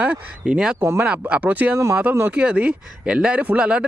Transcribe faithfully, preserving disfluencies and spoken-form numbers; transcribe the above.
ഇനി ആ കൊമ്പൻ അപ്രോച്ച് ചെയ്യാന്ന് മാത്രം നോക്കിയാൽ മതി. എല്ലാവരും ഫുൾ അലേർട്ട്.